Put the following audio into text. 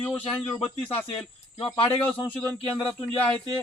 08632 असेल किंवा पाडेगाव संशोधन केंद्रातून जे आहे ते.